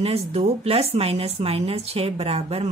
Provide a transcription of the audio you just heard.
-2 plus minus -6 बराबर।